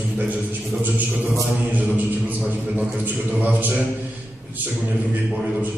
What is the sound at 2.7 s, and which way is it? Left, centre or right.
Speech, right.